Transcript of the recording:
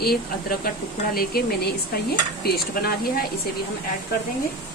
एक अदरक का टुकड़ा लेके मैंने इसका ये पेस्ट बना लिया है, इसे भी हम ऐड कर देंगे।